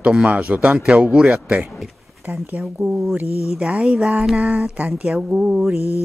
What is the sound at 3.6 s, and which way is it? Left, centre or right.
Speech, centre.